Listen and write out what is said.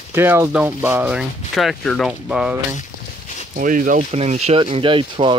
Cows don't bother him. Tractor don't bother him. We's opening and shutting gates while